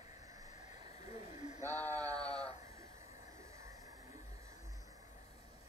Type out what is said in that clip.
Na.